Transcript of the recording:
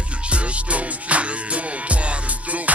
You just don't care. Worldwide and dope.